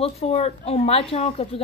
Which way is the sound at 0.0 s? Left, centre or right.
Left.